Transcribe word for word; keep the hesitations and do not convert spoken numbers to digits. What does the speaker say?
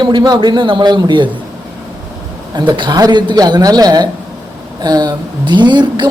முடியுமா அப்படின்னா நம்மளால் முடியாது அந்த காரியத்துக்கு. அதனால் தீர்க்க.